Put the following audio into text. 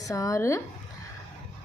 6.